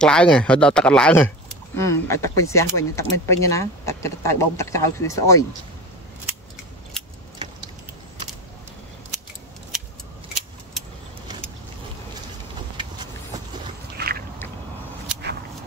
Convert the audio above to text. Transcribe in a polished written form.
ឡើងហើយដល់ទឹកអត់ឡើង ឲ្យទឹកពេញស្រះវិញទឹកមិនពេញណាទឹកចិត្តទៅបងទឹកចោលគឺស្អុយ។